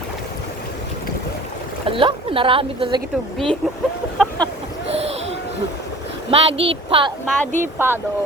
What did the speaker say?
Ala, naramid na lagi tubig. Madi Pado.